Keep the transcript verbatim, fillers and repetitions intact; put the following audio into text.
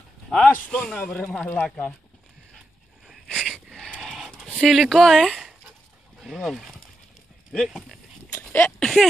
Άστο να βρε μαλάκα. Θηλυκό, ε. Μπράβο. Ε. Ε.